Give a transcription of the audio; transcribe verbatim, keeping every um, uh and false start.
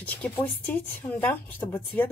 Пустить, да, чтобы цвет.